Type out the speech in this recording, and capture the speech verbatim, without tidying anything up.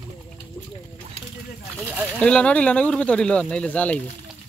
এগুলা নড়িল না উড়বে তো, দিল নাইলে জালাইবে।